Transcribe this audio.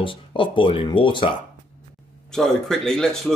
of boiling water. So quickly, let's look.